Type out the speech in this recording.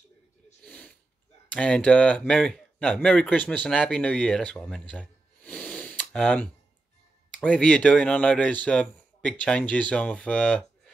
And Merry Christmas and Happy New Year. That's what I meant to say. Whatever you're doing, I know there's big changes of